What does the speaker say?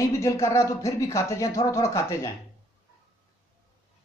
भी दिल कर रहा तो फिर भी खाते जाएं, थोड़ा थोड़ा खाते जाएं।